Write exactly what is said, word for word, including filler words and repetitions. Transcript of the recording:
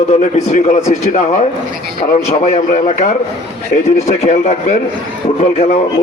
ধরনের বিশৃঙ্খলা সৃষ্টি না হয়, কারণ সবাই আমরা এলাকার, এই জিনিসটা খেয়াল রাখবেন। ফুটবল খেলা।